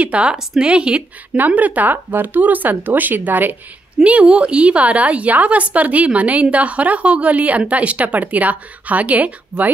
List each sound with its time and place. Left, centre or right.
0.0 s a woman's voice: right
1.3 s speech: right
4.0 s a woman's voice: right